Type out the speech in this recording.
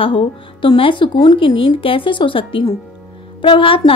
हो तो मैं सुकून की नींद कैसे सो सकती हूँ? प्रभात।